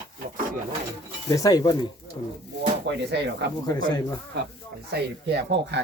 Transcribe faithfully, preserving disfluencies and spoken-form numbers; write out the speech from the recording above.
ล็อกเสื้อใน ได้ใส่บ่นี่ตัวนี้ บ่ค่อยได้ใส่หรอกครับ บ่ค่อยได้ใส่บ่ ครับใส่แค่พ่อขา